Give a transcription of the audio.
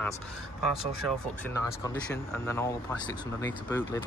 Parcel shelf looks in nice condition, and then all the plastics underneath the boot lid.